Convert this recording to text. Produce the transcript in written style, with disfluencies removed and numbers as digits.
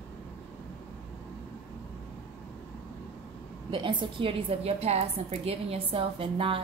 The insecurities of your past and forgiving yourself and not